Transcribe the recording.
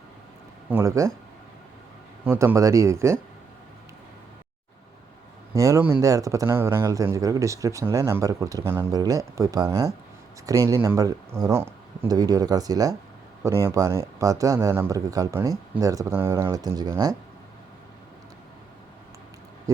உங்களுக்கு 150 அடி இருக்குது. மேலும் இந்த இடத்த பற்றின விவரங்கள் தெரிஞ்சுக்கிறதுக்கு டிஸ்கிரிப்ஷனில் நம்பர் கொடுத்துருக்கேன் நண்பர்களே, போய் பாருங்கள். ஸ்க்ரீன்லேயும் நம்பர் வரும் இந்த வீடியோட கடைசியில். பொறுமையாக பாருங்க, பார்த்து அந்த நம்பருக்கு கால் பண்ணி இந்த இடத்த பற்றின விவரங்களை தெரிஞ்சுக்கோங்க.